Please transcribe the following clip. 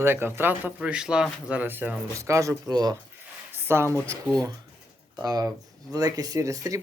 Велика втрата пройшла. Зараз я вам розкажу про самочку та велике сіре срібло.